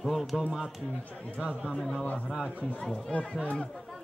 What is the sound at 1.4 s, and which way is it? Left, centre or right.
Speech, right.